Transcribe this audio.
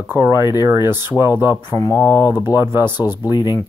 Choroid area swelled up from all the blood vessels bleeding.